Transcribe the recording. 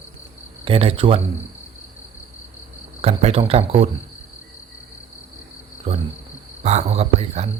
แกได้ชวน กันไปต้องสามคน ชวนป้าเขาก็ไปกัน